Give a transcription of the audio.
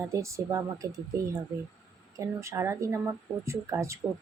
তাদের সেবা আমাকে দিতেই হবে। কেন সারাদিন আমার প্রচুর কাজ করতে।